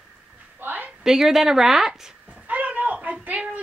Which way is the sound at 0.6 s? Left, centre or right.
Right.